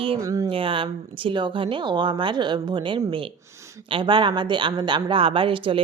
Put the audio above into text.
ছিল ওখানে, ও আমার বোনের মেয়ে। এবার আমরা আবার চলে।